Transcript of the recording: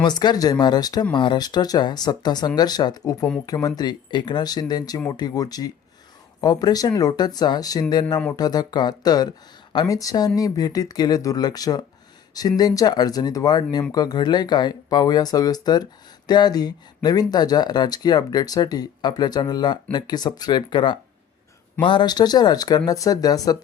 नमस्कार, जय महाराष्ट्र. महाराष्ट्राच्या सत्ता संघर्षात उपमुख्यमंत्री एकनाथ शिंदेंची मोठी गोची. ऑपरेशन लोटसचा शिंदेंना मोठा धक्का, तर अमित शहांनी भेटीत केले दुर्लक्ष. शिंदेंच्या अडचणीत वाढ, नेमकं घडलंय काय, पाहूया सविस्तर. त्याआधी नवीन ताज्या राजकीय अपडेटसाठी आपल्या चॅनलला नक्की सबस्क्राईब करा. महाराष्ट्राच्या राजकारणात सध्या सत्ता